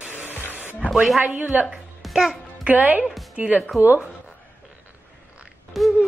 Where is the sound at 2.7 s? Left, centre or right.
Right.